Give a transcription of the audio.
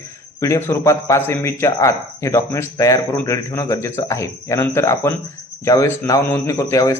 PDF स्वरूपात 5 MBच्या आत हे डॉक्युमेंट्स तयार करून रेडी ठेवणं गरजेचं आहे. यानंतर आपण ज्यावेळेस नाव नोंदणी करतो, त्यावेळेस.